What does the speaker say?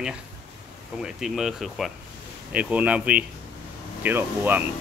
Nhé. Công nghệ timer khử khuẩn Econavi, chế độ bù ẩm.